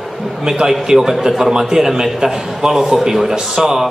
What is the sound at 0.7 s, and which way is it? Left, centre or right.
A man's voice, centre.